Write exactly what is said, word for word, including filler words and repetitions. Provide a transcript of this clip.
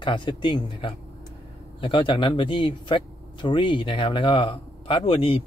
Car Setting นะครับ แล้วก็จากนั้นไปที่ Factory นะครับ แล้วก็ Password นี่